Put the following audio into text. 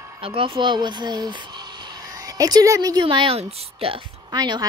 I'll go forward with this. It should let me do my own stuff. I know how.